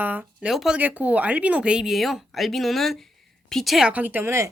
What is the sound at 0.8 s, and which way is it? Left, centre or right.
A woman's voice, right.